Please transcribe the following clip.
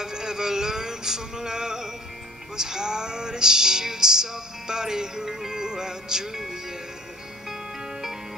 I've ever learned from love was how to shoot somebody who outdrew you.